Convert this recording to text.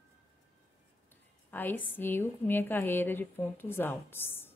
Aí, sigo com minha carreira de pontos altos.